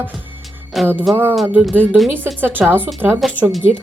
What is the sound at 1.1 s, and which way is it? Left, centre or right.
Speech, right.